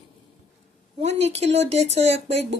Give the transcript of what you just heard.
Wọ́n ní kí ló dé tó yẹ pé.